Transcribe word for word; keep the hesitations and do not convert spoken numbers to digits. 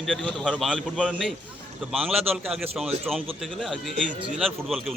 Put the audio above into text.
India টিমে তো ভালো বাঙালি ফুটবলার নেই, তো বাংলা দলকে আগে স্ট্রং স্ট্রং করতে গেলে আগে এই জেলার ফুটবলকে।